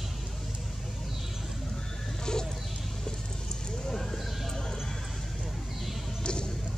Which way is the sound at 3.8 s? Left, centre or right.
Centre.